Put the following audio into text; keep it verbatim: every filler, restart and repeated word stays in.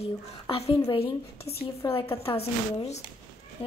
You. I've been waiting to see you for like a thousand years.